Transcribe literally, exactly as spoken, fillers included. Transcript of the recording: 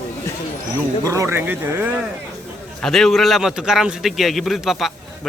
ಅಯ್ಯೋ, ಉಗುರು ನೋಡ್ರಿ ಹೆಂಗೈತೆ. ಅದೇ ಊರೆಲ್ಲ ಮತ್ತು ತುಕಾರಾಮ್ ಸಿಟಿಗೆ ಗಿಬ್ರಿದ್ ಪಾಪ.